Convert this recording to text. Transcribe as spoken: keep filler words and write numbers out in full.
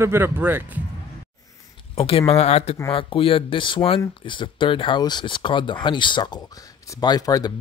Bit of brick. Okay, mga ate at mga kuya, this one is the third house. It's called the Honeysuckle. It's by far the